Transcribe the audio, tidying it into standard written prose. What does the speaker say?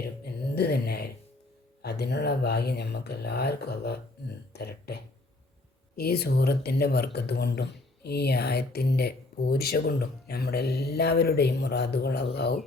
എന്ത് തന്നെയായാലും അതിനുള്ള ഭാഗ്യം നമുക്ക് എല്ലാവർക്കും അള്ളാഹ് തരട്ടെ. ഈ സൂറത്തിന്റെ ബർക്കത്ത് കൊണ്ടും ഈ ആയത്തിന്റെ പോരിശ കൊണ്ടും നമ്മുടെ എല്ലാവരുടെയും മുറാദുകൾ അള്ളാഹു.